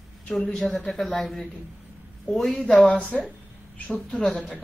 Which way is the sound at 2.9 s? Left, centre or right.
Left.